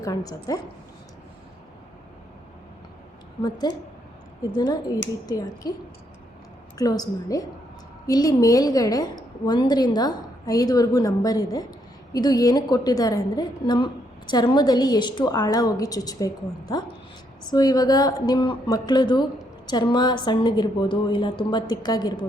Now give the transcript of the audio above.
ಕಾಣಿಸುತ್ತೆ. ಮತ್ತು ಇದನ್ನು ಈ ರೀತಿ ಹಾಕಿ ಕ್ಲೋಸ್ ಮಾಡಿ. ಇಲ್ಲಿ ಮೇಲ್ಗಡೆ 1ರಿಂದ 5ವರೆಗೂ ನಂಬರ್ ಇದೆ. ಇದು ಏನಕ್ಕೆ ಕೊಟ್ಟಿದ್ದಾರೆ ಅಂದರೆ ನಮ್ಮ ಚರ್ಮದಲ್ಲಿ ಎಷ್ಟು ಆಳ ಹೋಗಿ ಚುಚ್ಚಬೇಕು ಅಂತ. ಸೊ ಇವಾಗ ನಿಮ್ಮ ಮಕ್ಕಳದು ಚರ್ಮ ಸಣ್ಣಗಿರ್ಬೋದು, ಇಲ್ಲ ತುಂಬ ತಿಕ್ಕಾಗಿರ್ಬೋದು.